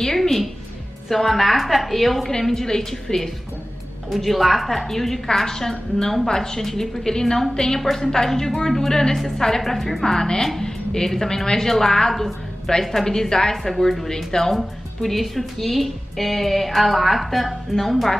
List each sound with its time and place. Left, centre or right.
0.0 s music: centre
1.0 s a woman's voice: centre
2.5 s a woman's voice: centre
4.1 s a woman's voice: centre
9.7 s a woman's voice: centre
10.0 s a woman's voice: left
10.6 s a sound: left
11.1 s a woman's voice: centre
12.1 s a woman's voice: centre
15.0 s a woman's voice: centre